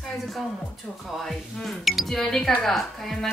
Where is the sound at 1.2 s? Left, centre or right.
Centre.